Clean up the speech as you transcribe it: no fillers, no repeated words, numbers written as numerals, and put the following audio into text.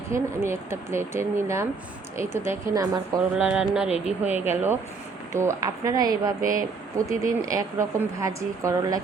দেখেন আমি একটা প্লেটে নিলাম। এই তো দেখেন আমার করলা রান্না রেডি হয়ে গেল। তো আপনারা এভাবে প্রতিদিন একরকম ভাজি করলা।